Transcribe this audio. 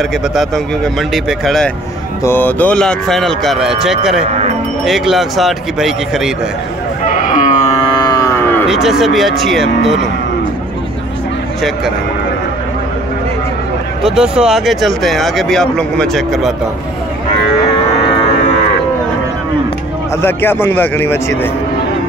करके बताता हूँ क्योंकि मंडी पे खड़ा है। तो 2 लाख फाइनल कर रहा है। चेक करें, 1,60,000 की भाई की ख़रीद है। नीचे से भी अच्छी है दोनों, चेक करें। तो दोस्तों आगे चलते हैं, आगे भी आप लोगों को मैं चेक करवाता हूँ। अदा क्या मंगवा खड़ी बच्ची दे?